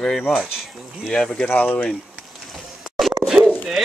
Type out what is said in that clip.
Very much. You have a good Halloween.